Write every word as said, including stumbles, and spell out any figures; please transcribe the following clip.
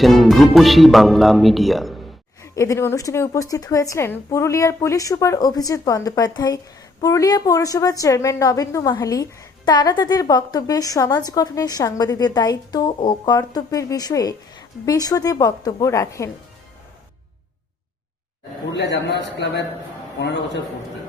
রূপসী Bangla media. এদিন অনুষ্ঠানে উপস্থিত হয়েছিলেন পুরুলিয়ার পুলিশ সুপার অভিজিৎ বন্দ্যোপাধ্যায়, পুরুলিয়া পৌরসভার চেয়ারম্যান নবেন্দু মাহালি। তারা তাদের বক্তব্যে সমাজ গঠনের সাংবাদিকদের দায়িত্ব ও কর্তব্যের বিষয়ে বিশদে বক্তব্য রাখেন। পুরুলিয়া জার্নালিস্ট ক্লাবের পনেরো বছর পূর্তি।